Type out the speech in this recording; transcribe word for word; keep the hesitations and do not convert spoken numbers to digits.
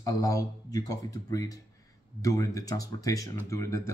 Allow your coffee to breathe during the transportation or during the